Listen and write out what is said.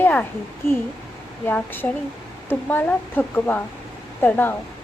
आहे की या क्षणी तुम्हाला थकवा, तणाव.